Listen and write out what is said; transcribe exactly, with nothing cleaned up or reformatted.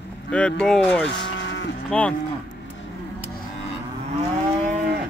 Good boys. Come on.